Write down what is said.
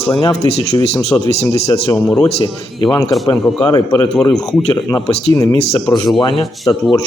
Заслання в 1887 році Іван Карпенко-Карий перетворив хутір на постійне місце проживання та творчої.